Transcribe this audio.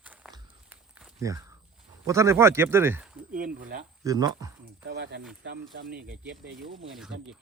เนี่ยว่าท่านได้พ่อเจ็บด้วยนี่ มื้ออื่นพุ่นละ อื่นเนาะ แต่ว่าท่านซ้ำนี่ก็เจ็บได้อยู่มือนี่ซ้ำสิ